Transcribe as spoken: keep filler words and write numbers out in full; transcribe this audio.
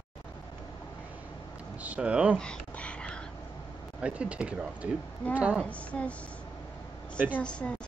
So, Take that off. I did take it off, dude. It's off. No, it says, it It's still says.